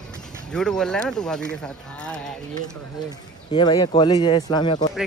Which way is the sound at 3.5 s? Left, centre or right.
Centre.